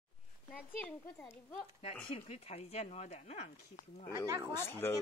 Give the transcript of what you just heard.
Na·chiringko taribo. Na·chiringko tarija noa da na angki kumo. Slow.